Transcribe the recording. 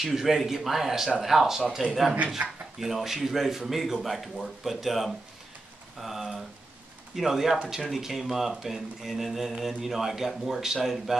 She was ready to get my ass out of the house, I'll tell you that much. You know, she was ready for me to go back to work. But, you know, the opportunity came up, and then, you know, I got more excited about